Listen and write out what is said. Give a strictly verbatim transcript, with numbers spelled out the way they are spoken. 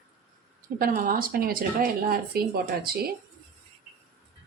இப்போ நம்ம வாஷ் பண்ணி வச்சுருக்க எல்லா அரிசியும் போட்டாச்சு.